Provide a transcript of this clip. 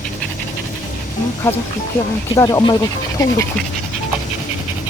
응, 가자. 기다려. 엄마 이거 통 놓고.